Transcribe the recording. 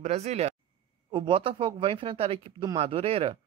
Brasília. O Botafogo vai enfrentar a equipe do Madureira.